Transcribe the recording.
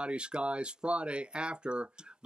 Skies Friday after.